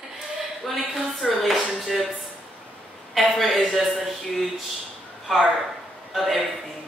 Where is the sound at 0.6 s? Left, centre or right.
Centre.